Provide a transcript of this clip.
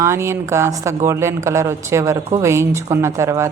Onion కాస్త golden colour వచ్చే వరకు వేయించుకున్న తర్వాత.